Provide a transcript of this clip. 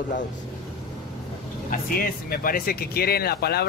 Lados. Así es, me parece que quieren la palabra.